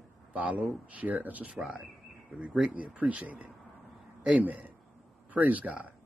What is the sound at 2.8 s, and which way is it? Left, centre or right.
Speech, right.